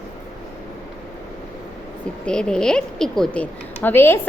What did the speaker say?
70 1 71. હવે.